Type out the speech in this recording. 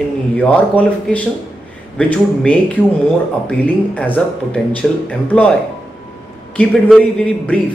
In your qualification which would make you more appealing as a potential employee. Keep it very, very brief.